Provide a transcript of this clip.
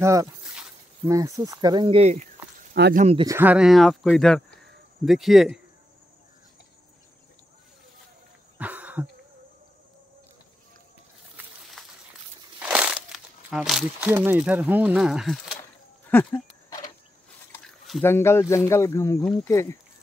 इधर महसूस करेंगे। आज हम दिखा रहे हैं आपको, इधर देखिए। आप देखिए, मैं इधर हूँ ना। जंगल जंगल घूम घूम के।